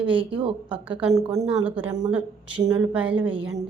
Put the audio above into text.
వేగి ఒక పక్కకు అనుకొని 4 రెమ్మలు చిన్నులపాయలు వేయండి.